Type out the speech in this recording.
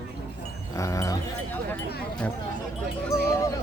Yep.